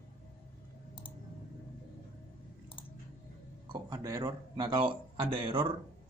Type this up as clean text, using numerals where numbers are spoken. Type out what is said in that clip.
Kok ada error? Nah, kalau ada error,